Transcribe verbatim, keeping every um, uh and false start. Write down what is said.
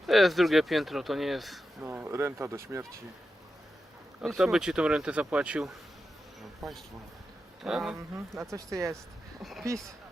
To jest drugie piętro, to nie jest. No, renta do śmierci. A kto by ci tą rentę zapłacił? No, państwo. Tak? Mhm, a coś tu jest. PiS.